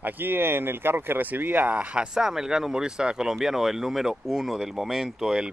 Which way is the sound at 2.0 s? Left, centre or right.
Centre.